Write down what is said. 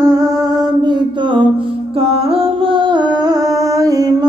भी तो काम आए।